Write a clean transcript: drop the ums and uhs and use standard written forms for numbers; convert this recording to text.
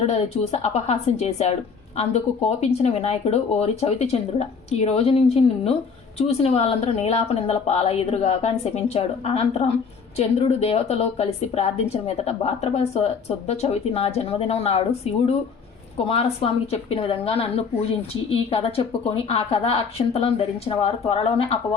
అది చూసి అపహాస్యం చేశాడు. అందుకు కోపించిన వినాయకుడు, ఓరి చవితి చంద్రుడా, ఈ రోజు నుంచి నిన్ను చూసిన వాళ్ళందరూ నీలాప నిందల పాల ఎదురుగాక అని శపించాడు. అనంతరం చంద్రుడు దేవతలో కలిసి ప్రార్థించిన మీదట భాద్రపద శుద్ధ చవితి నా జన్మదినం నాడు శివుడు కుమారస్వామికి చెప్పిన విధంగా నన్ను పూజించి ఈ కథ చెప్పుకొని ఆ కథ అక్షింతలను ధరించిన వారు త్వరలోనే.